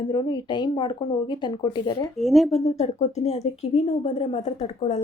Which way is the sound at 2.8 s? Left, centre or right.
Left.